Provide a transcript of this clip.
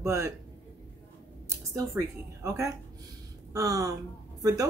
But still freaky, okay? For those